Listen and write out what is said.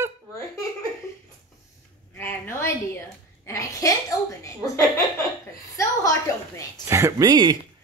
Right? I have no idea. And I can't open it. It's so hard to open it. Me?